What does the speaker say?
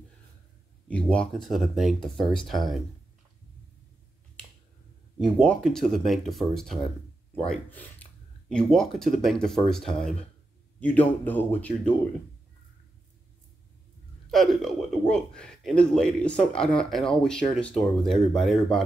You walk into the bank the first time. You walk into the bank the first time, right? You walk into the bank the first time. You don't know what you're doing. I didn't know what the world. And this lady, and I always share this story with everybody. Everybody.